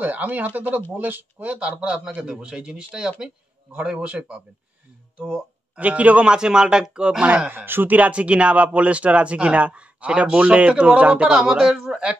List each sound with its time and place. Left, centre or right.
0.0 s speech: right
7.5 s speech: right
7.9 s speech: right